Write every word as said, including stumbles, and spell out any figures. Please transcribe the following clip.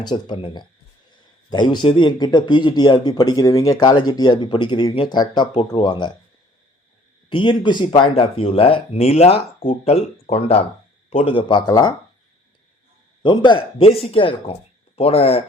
Answer பண்ணுங்க. தயவுசெய்து என்கிட்ட பிஜிடிஆர்பி படிக்கிறவங்க, காலேஜ் டிஆர்பி படிக்கிறவங்க கரெக்டாக போட்டுருவாங்க. TNPSC point of வியூவில் நிலா கூட்டல் கொண்டான் போடுங்க பார்க்கலாம். ரொம்ப பேசிக்காக இருக்கும். போன.